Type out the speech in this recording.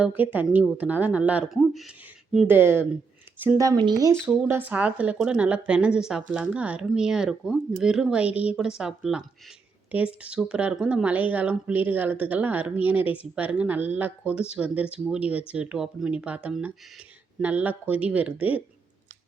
அளவுக்கே தண்ணி ஊற்றினா தான் நல்லாயிருக்கும். இந்த சிந்தாமணியே சூடாக சாதத்தில் கூட நல்லா பிணைஞ்சு சாப்பிட்லாங்க, அருமையாக இருக்கும். வெறும் வாயிலேயே கூட சாப்பிட்லாம், டேஸ்ட் சூப்பராக இருக்கும். இந்த மழை காலம் குளிர் காலத்துக்கெல்லாம் அருமையான ரெசிபி. பாருங்கள், நல்லா கொதிச்சு வந்துருச்சு. மூடி வச்சுக்கிட்டு ஓப்பன் பண்ணி பார்த்தோம்னா நல்லா கொதி வருது.